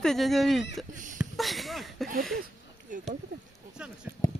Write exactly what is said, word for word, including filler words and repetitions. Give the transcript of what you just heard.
Дядя Вітя.